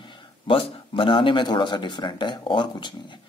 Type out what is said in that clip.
बस बनाने में थोड़ा सा डिफरेंट है और कुछ नहीं है।